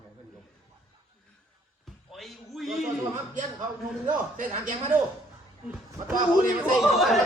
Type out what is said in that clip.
โอ้ย อุ้ย มาเปลี่ยนเขาอยู่หนึ่งเด้อ ใส่ถังแกงมาดู มาต่อเขาเนี่ย มาใส่